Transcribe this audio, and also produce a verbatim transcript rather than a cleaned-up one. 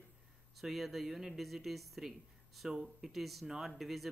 So here the unit digit is three, so it is not divisible.